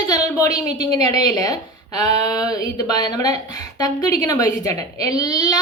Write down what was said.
general body മീറ്റിങ്ങിനിടയിൽ ഇത് നമ്മുടെ തഗ്ഗടിക്കണ ബൈജു ചേട്ടൻ എല്ലാ